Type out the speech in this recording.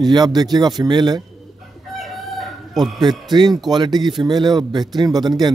ये आप देखिएगा फीमेल है और बेहतरीन क्वालिटी की फीमेल है और बेहतरीन बदन के।